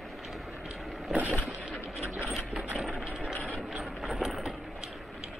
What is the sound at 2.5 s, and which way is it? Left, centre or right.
Mechanisms, centre.